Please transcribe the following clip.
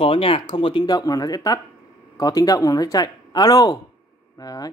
Có nhạc, không có tiếng động là nó sẽ tắt, có tiếng động là nó sẽ chạy. Alo. Đấy.